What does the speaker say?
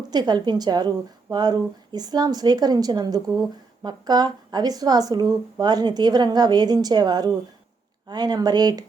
విముక్తి కల్పించారు. వారు ఇస్లాం స్వీకరించినందుకు మక్కా అవిశ్వాసులు వారిని తీవ్రంగా వేధించేవారు. ఆయా నెంబర్ 8.